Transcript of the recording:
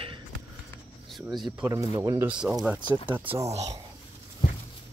As soon as you put them in the windowsill, that's it, that's all.